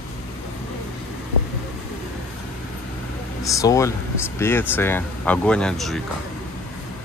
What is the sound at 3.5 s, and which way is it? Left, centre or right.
Speech, centre.